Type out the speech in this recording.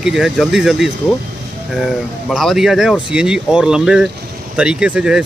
कि जो है जल्दी से जल्दी इसको बढ़ावा दिया जाए और सीएनजी और लंबे तरीके से जो है।